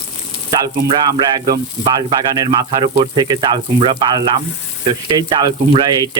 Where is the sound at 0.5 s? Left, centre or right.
Centre.